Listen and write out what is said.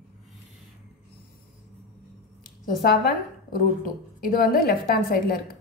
So 7 root 2 இது வந்து left hand சைடில் இருக்குது.